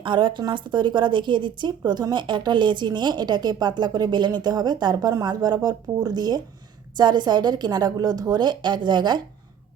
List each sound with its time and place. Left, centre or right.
0.0 s a woman's voice: right